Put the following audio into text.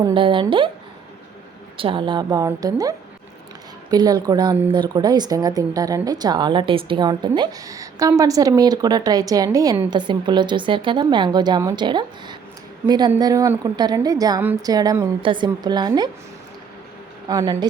ఉండదండి, చాలా బాగుంటుంది. పిల్లలు కూడా అందరు కూడా ఇష్టంగా తింటారండి. చాలా టేస్టీగా ఉంటుంది. కంపల్సరీ మీరు కూడా ట్రై చేయండి. ఎంత సింపుల్లో చూసారు కదా మ్యాంగో జామున్ చేయడం. మీరందరూ అనుకుంటారండి జామ్ చేయడం ఇంత సింపుల్ అని. అవునండి.